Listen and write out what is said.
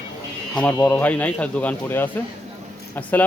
আমার বড় ভাই নাই, খালি দোকান পড়ে আছে। আসসালাম।